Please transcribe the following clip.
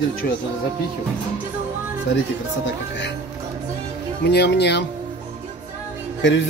Что я туда запихиваю? Смотрите, красота какая. Мням-ням.